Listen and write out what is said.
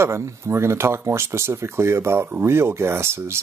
We're going to talk more specifically about real gases.